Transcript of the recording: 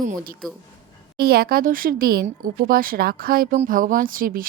অনুমোদিত। এই একাদশীর দিন উপবাস রাখা এবং ভগবান শ্রী।